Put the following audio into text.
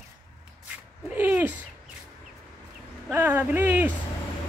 Bilis! Ah, bilis!